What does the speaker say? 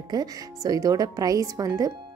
இருக்குது. ஸோ இதோட ப்ரைஸ் வந்து